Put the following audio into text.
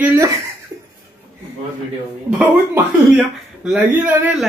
बहुत वीडियो हो गई, बहुत मान लिया, लगी रहने।